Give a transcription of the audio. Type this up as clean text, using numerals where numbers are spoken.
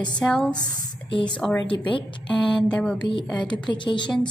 The cells is already big and there will be a duplication.